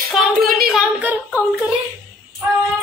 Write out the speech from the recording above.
Count करो, count करो, count करो।